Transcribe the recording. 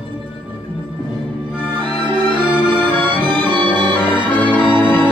(no speech)